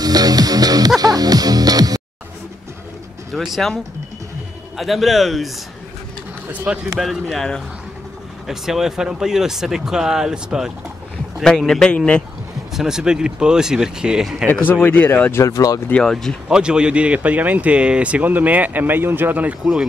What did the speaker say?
Dove siamo? Ad Ambrose, lo spot più bello di Milano. E stiamo per fare un po' di rossate qua allo spot. Bene, bene. Sono super gripposi perché... E cosa vuoi dire oggi al vlog di oggi? Oggi voglio dire che praticamente secondo me è meglio un gelato nel culo che un